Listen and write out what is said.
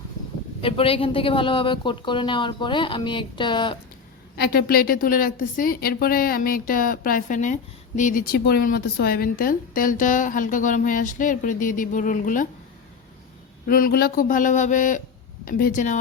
এরপরে এখান থেকে ভালোভাবে কোট করে নেওয়ার পরে আমি একটা একটা প্লেটে তুলে রাখতেছি। এরপরে আমি একটা ফ্রাই প্যানে দিয়ে দিচ্ছি পরিমাণ মতো সয়াবিন তেল। তেলটা হালকা গরম হয়ে আসলে এরপরে দিয়ে দিব রোলগুলো। রোলগুলো খুব ভালোভাবে ভেজে নেওয়ার।